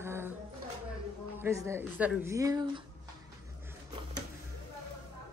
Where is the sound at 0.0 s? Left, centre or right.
Centre.